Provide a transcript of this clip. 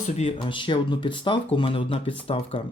Собі ще одну підставку. У мене одна підставка.